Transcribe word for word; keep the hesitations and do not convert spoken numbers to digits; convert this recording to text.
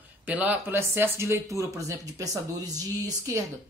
Pela, pelo excesso de leitura, por exemplo, de pensadores de esquerda.